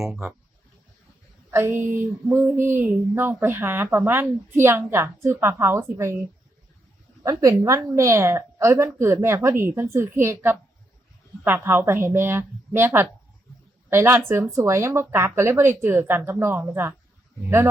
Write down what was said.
มงครับ ไอ้มื้อนี้น้องไปหาประมาณเที่ยงจ้ะซื้อปลาเผาสิไป มันเป็นวันแม่ เอ้ยวันเกิดแม่พอดีเพิ่นซื้อเค้กกับปลาเผาไปให้แม่ แม่ผัดไปร้านเสริมสวยยังบ่กลับก็เลยบ่ได้เจอกันกับน้องนะจ้ะ แล้ว